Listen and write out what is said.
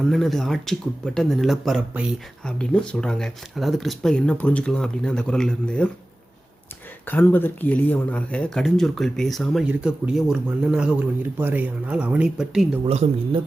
மன்னனது ஆட்சிக்குட்பட்ட அந்த நிலப்பரப்பை அப்படின்னு சொல்கிறாங்க. அதாவது கிறிஸ்பா என்ன புரிஞ்சுக்கலாம் அப்படின்னா அந்த குறள்லேருந்து, காண்பதற்கு எளியவனாக கடுஞ்சொற்கள் பேசாமல் இருக்கக்கூடிய ஒரு மன்னனாக ஒருவன் இருப்பாரேயானால் அவனை பற்றி இந்த உலகம் என்ன